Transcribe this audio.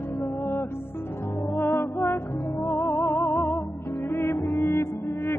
Avec moi, j'ai.